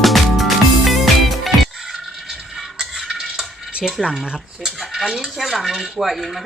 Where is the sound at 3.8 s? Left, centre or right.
Centre.